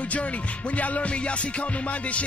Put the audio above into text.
Journey. When y'all learn me, y'all see carnal minded shit.